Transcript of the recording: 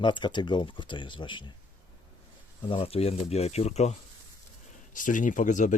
Matka tych gołąbków to jest właśnie. Ona ma tu jedno białe piórko. Z tej linii pochodzą.